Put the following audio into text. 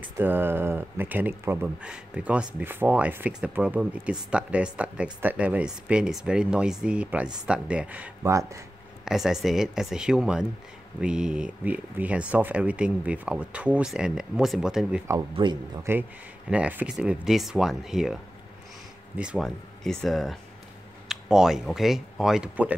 The mechanic problem, because before I fix the problem, it gets stuck there, stuck there, stuck there. When it spins, it's very noisy, plus it's stuck there. But as I said, as a human, we can solve everything with our tools and most important with our brain, okay? And then I fix it with this one here. This one is a oil, okay? Oil to put at